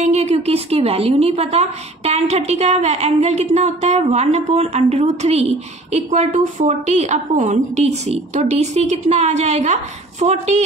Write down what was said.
लेंगे क्योंकि इसकी वैल्यू नहीं पता। Tan 30 का एंगल कितना होता है 1/√3 equal to 40 upon DC। तो DC कितना आ जाएगा 40।